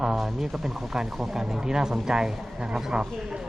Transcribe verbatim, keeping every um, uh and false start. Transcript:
นี่ก็เป็นโครงการโครงการหนึ่งที่น่าสนใจนะครับสำหรับ